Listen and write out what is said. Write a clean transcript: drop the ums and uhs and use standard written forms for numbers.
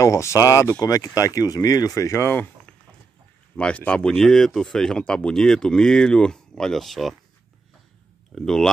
O roçado, como é que tá aqui os milho, o feijão. Mas tá bonito, o feijão tá bonito, o milho, olha só. Do lado.